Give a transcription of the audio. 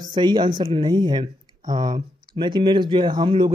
सही आंसर नहीं है। मैथमेटिक्स जो है हम लोग।